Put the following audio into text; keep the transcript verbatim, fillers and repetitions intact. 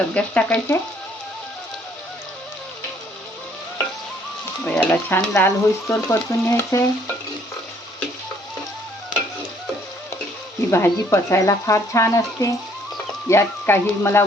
सगळ्याच टाकायचे. याला छान लाल होईस्तोवर परतून घ्यायचं आहे. ही भाजी पचायला फार छान असते. यात काही मला.